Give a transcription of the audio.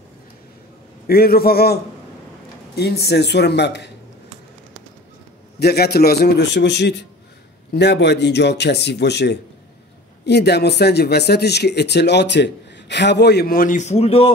ببینید رفقا، این سنسور MAP، دقت لازم رو داشته باشید، نباید اینجا کثیف باشه. این دماسنج وسطش که اطلاعات هوای مانیفولد.